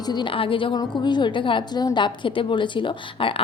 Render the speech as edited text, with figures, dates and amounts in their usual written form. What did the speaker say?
কিছুদিন আগে যখন খুবই শরীরটা খারাপ ছিল তখন ডাব খেতে বলেছিল। আর।